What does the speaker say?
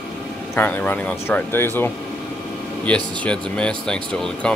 Currently running on straight diesel. Yes, the shed's a mess thanks to all the comments.